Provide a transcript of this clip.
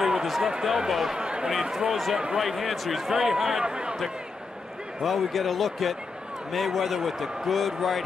With his left elbow when he throws that right hand, so he's very hard to. Well, we get a look at Mayweather with the good right.